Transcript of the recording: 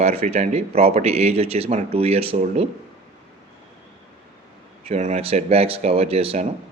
Square feet అండి. Property age వచ్చేసి మనకు 2 ఇయర్స్ ఓల్డ్. చూడండి, మనకి set backs cover చేశాను.